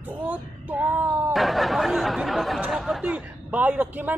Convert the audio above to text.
ओ तो अरे दिन भर पीछा करती बाई रखी।